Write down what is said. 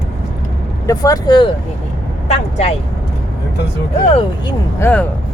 The first คือนี่นี่ตั้งใจ Entrance okay. เออ in เออ